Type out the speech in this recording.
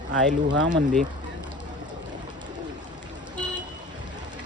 આયેલું હા મંદિર.